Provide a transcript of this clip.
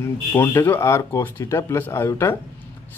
Point है जो r cos theta plus iota।